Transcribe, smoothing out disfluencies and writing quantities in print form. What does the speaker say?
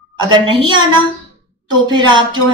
अगर नहीं आना तो फिर आप जो।